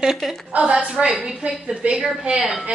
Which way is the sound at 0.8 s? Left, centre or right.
Right.